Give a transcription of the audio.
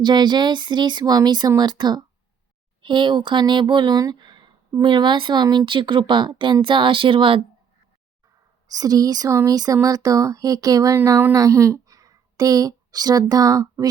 जय जय श्री स्वामी समर्थ. हे उखाणे बोलून मिळवा स्वामींची कृपा, त्यांचा आशीर्वाद. श्री स्वामी समर्थ हे केवळ नाव नाही, ते श्रद्धा.